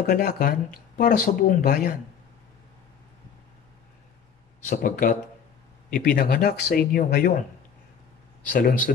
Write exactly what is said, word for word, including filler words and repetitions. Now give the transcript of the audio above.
Kagalakan para sa buong bayan. Sapagkat ipinanganak sa inyo ngayon sa lungsod.